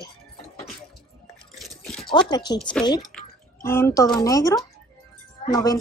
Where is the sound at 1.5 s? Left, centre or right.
Centre.